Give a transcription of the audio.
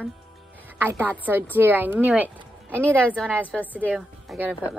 I thought so too. I knew it. I knew that was the one I was supposed to do. I gotta put my